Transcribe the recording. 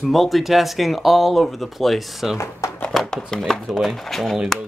Multitasking all over the place, so probably put some eggs away. Don't want to leave those.